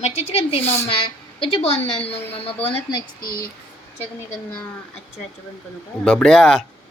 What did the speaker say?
मच्छी कंते मम्मा कची बोलणार मग मम्मा बोलत नचती चकनी कन्ना अच्छे अच्छे बंद करू का. बबड्या.